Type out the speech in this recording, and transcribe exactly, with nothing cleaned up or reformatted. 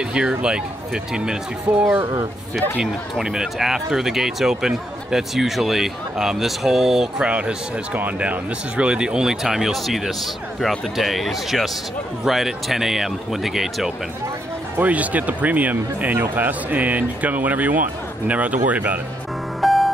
Here like fifteen minutes before or fifteen to twenty minutes after the gates open. That's usually, um, this whole crowd has, has gone down. This is really the only time you'll see this throughout the day, is just right at ten A M when the gates open. Or you just get the premium annual pass and you come in whenever you want. You never have to worry about it.